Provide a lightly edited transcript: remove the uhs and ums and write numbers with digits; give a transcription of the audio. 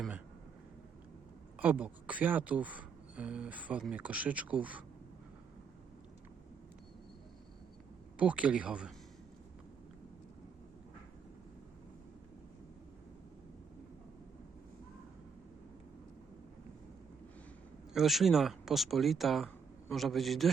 Obok kwiatów w formie koszyczków. Puch kielichowy. Roślina pospolita, można powiedzieć dość.